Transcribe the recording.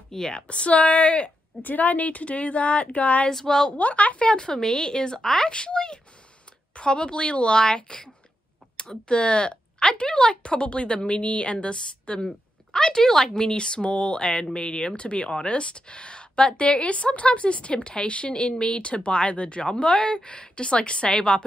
Yeah, so did I need to do that, guys? Well, what I found for me is I actually probably like I do like probably the mini and I do like mini, small and medium, to be honest. But there is sometimes this temptation in me to buy the jumbo, just like save up.